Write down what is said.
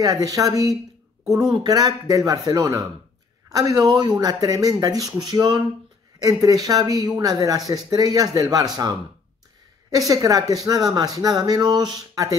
De Xavi con un crack del Barcelona. Ha habido hoy una tremenda discusión entre Xavi y una de las estrellas del Barça. Ese crack es nada más y nada menos.